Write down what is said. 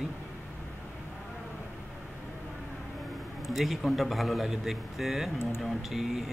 দেখি কোনটা ভালো লাগে দেখতে। মোটামুটি।